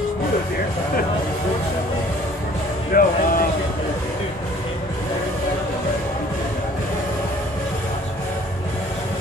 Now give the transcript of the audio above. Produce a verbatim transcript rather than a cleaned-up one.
You live here. No, uh,